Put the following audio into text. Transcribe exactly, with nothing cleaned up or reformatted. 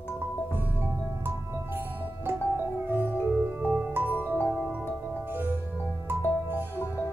(no speech)